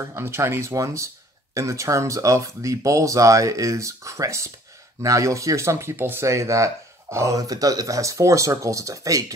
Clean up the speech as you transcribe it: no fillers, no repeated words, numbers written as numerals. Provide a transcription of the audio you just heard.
On the Chinese ones, in the terms of the bullseye is crisp. Now you'll hear some people say that, oh, if it has four circles, it's a fake.